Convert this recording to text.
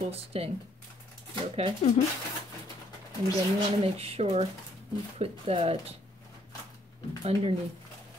Will sting. You okay? Mm-hmm. And again, you want to make sure you put that underneath.